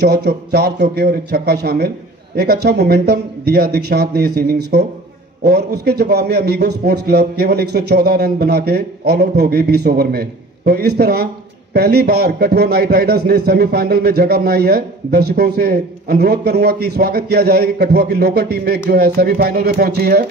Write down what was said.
4 चौके और एक छक्का शामिल। एक अच्छा मोमेंटम दिया दीक्षांत ने इस इनिंग्स को। और उसके जवाब में amigo sports club केवल 114 रन बना के ऑल आउट हो गई 20 ओवर में। तो इस तरह पहली बार कठुआ नाइट राइडर्स ने सेमीफाइनल में जगह बनाई है। दर्शकों से अनुरोध करूंगा कि स्वागत किया जाए कि कठुआ की लोकल टीम एक जो है सेमीफाइनल में पहुंची है।